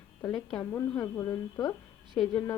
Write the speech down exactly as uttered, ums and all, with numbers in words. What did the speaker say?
তাহলে কেমন হয় বলুন তো? সেই জন্য।